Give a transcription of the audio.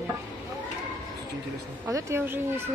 Что интересно. А вот это я уже не